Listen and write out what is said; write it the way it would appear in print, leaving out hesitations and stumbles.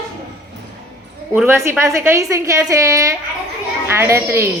ઉર્વશી પાસે કઈ સંખ્યા છે? 38.